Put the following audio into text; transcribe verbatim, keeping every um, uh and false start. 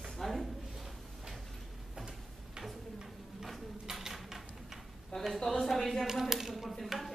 ¿Vale? Entonces todos sabéis ya cómo hacer estos porcentajes.